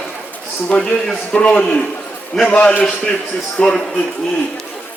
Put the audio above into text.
Своєї зброї не маєш ти в ці скорбні дні.